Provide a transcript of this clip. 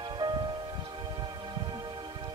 (no speech)